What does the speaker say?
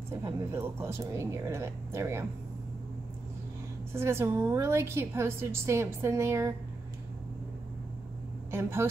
So if I move it a little closer, maybe we can get rid of it. There we go. So it's got some really cute postage stamps in there and